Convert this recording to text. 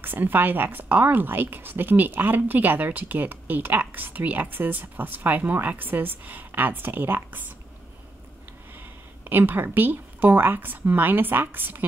And 5x are like, so they can be added together to get 8x. 3x's plus 5 more x's adds to 8x. In part B, 4x minus x. If you're